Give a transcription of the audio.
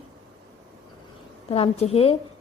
तर आमचे हे.